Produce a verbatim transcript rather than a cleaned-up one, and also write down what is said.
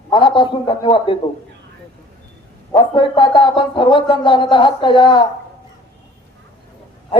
मनापासून धन्यवाद देतो. वास्तविक पाहता आपण सर्वच जण जाणत आहात का या.